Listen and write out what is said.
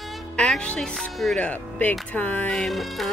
I actually screwed up big time.